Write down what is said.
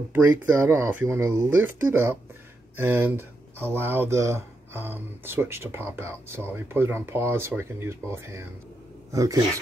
Break that off. You want to lift it up and allow the switch to pop out. So let me put it on pause so I can use both hands. Okay.